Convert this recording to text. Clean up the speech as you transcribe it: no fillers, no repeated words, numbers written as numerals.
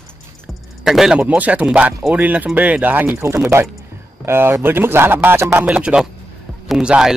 Cạnh đây là một mẫu xe thùng bạt Odin 500B đời 2017 với cái mức giá là 335 triệu đồng. Thùng dài.